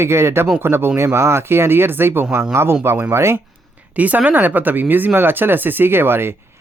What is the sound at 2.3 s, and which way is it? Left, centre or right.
Speech, right.